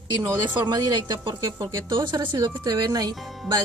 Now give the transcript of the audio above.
Y no de forma directa, ¿por qué? Porque todo ese residuo que ustedes ven ahí va